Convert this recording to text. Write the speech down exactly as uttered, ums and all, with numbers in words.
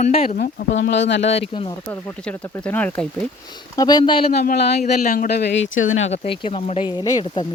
ഉണ്ടായിരുന്നു. അപ്പോൾ നമ്മളത് നല്ലതായിരിക്കും എന്ന് ഓർത്തു അത് പൊട്ടിച്ചെടുത്തപ്പോഴത്തേനും അഴുക്കായിപ്പോയി. അപ്പോൾ എന്തായാലും നമ്മൾ ആ ഇതെല്ലാം കൂടെ വേവിച്ചതിനകത്തേക്ക് നമ്മുടെ ഇല എടുത്തങ്ങ്.